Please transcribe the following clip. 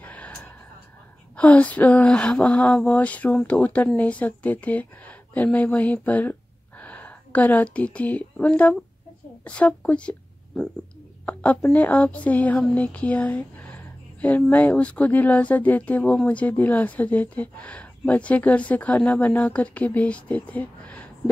वहाँ वॉशरूम तो उतर नहीं सकते थे, फिर मैं वहीं पर कराती थी। मतलब सब कुछ अपने आप से ही हमने किया है। फिर मैं उसको दिलासा देते, वो मुझे दिलासा देते। बच्चे घर से खाना बना करके भेजते थे।